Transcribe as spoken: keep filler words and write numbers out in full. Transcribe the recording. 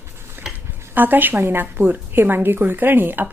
Akashvani Nagpur, Hemangi Kulkarni.